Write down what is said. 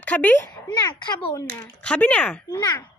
খাবি? না, খাবো না। খাবি না? না।